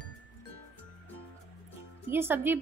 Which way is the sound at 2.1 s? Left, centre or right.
Centre.